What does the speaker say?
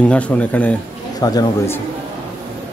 সিংহাসন এখানে সাজানো রয়েছে।